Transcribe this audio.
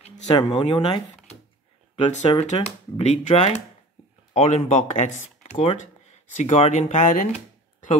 Ceremonial Knife, Blood Servitor, Bleed Dry, Ollenbock Escort, Sea Guardian Paladin,